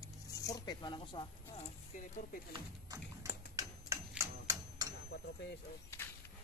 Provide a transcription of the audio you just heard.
Forfeit man ako sa. Ah, kini forfeit man. Oh, 4 pesos.